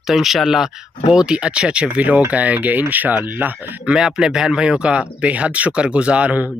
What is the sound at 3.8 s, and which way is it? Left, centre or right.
Speech, centre.